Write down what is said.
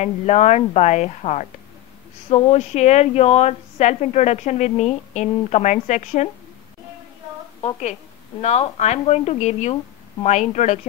And learn by heart. So share your self-introduction with me in comment section. Okay, now I'm going to give you my introduction.